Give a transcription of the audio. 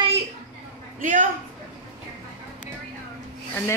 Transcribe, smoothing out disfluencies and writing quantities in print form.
Leo. And then.